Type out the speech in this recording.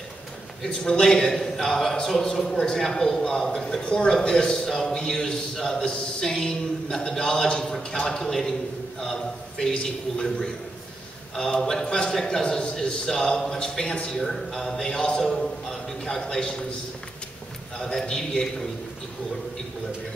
It's related. So for example, the core of this, we use the same methodology for calculating phase equilibrium. What Questech does is much fancier. They also do calculations that deviate from equilibrium.